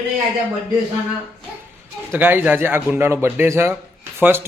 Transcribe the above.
આજે બર્થડે છે ને. તો ગાઈઝ, આજે આ ગુંડાનો બર્થડે છે. ફર્સ્ટ.